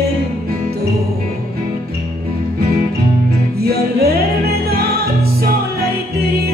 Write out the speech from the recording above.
Y al verme tan sola y triste.